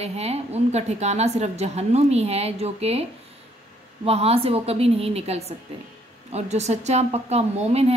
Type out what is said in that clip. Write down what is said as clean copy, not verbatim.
हैं उनका ठिकाना सिर्फ जहन्नुम ही है, जो कि वहाँ से वो कभी नहीं निकल सकते। और जो सच्चा पक्का मोमिन है।